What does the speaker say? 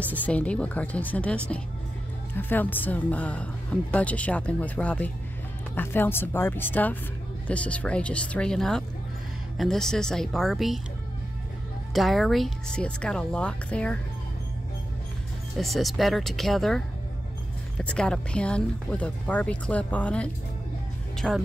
This is Sandy with Cartoons and Disney. I found some, I'm budget shopping with Robbie. I found some Barbie stuff. This is for ages 3 and up. And this is a Barbie diary. See, it's got a lock there. This is Better Together. It's got a pen with a Barbie clip on it. Try to